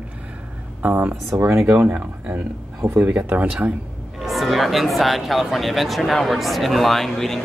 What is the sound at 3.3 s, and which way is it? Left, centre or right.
Speech, right.